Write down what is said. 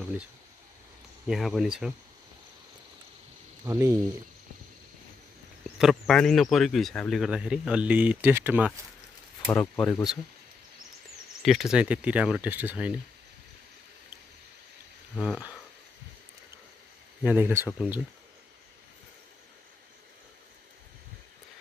पनि छ, यहाँ पनि छ। अनि तर पानी नपरेको हिसाबले गर्दाखेरि अलि टेस्टमा फरक परेको छ। टेस्ट चाहिँ त्यति राम्रो टेस्ट छैन। यहाँ देख्न सक्नुहुन्छ।